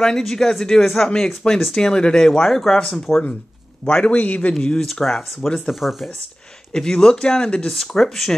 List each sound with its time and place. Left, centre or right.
0.0 s speech: centre
4.1 s a man's voice: left
4.6 s speech: centre
5.7 s speech: centre
6.7 s speech: centre
7.7 s speech: centre